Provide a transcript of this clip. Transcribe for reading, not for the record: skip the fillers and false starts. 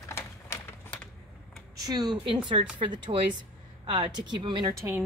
Chew inserts for the toys to keep them entertained.